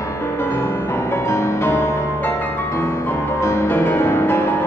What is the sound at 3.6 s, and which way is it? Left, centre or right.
Music, left.